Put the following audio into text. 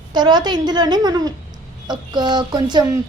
తర్వాత ఇందులోనే మనం ఒక కొంచెం.